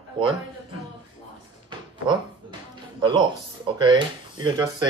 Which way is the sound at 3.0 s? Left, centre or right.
Centre.